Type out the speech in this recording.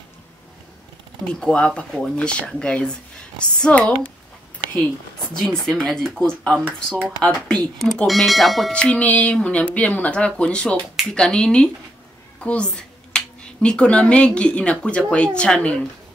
Niko hapa kuonyesha, guys. So hey, sijui niseme aje, 'cause I'm so happy. Mcomment hapo chini mniambie mnataka kuonyeshwa kupika nini, 'cause niko na mengi inakuja kwa hii channel.